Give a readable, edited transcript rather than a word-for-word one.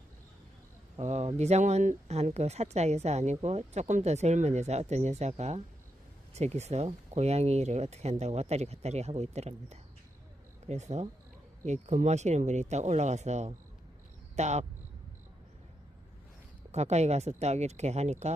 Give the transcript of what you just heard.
미장원 한 그 사자 여자 아니고 조금 더 젊은 여자, 어떤 여자가 저기서 고양이를 어떻게 한다고 왔다리 갔다리 하고 있더랍니다. 그래서 여기 근무하시는 분이 딱 올라가서 딱 가까이 가서 딱 이렇게 하니까.